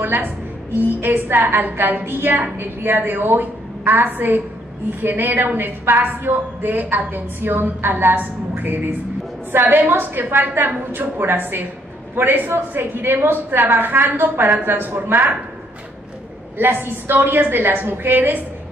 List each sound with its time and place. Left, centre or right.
0.0 s a woman's voice: right
16.5 s a woman's voice: right